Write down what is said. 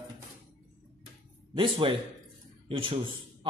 This way, you choose.